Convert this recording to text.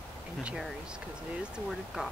and cherish, because it is the Word of God.